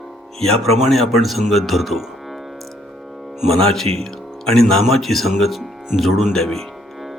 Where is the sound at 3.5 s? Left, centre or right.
Centre.